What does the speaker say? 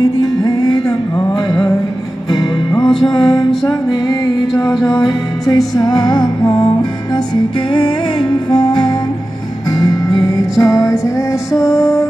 點起燈海去，陪我唱想你坐在40行，那時境況。然而在這傷。